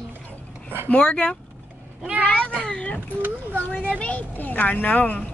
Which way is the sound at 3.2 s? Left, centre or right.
Right.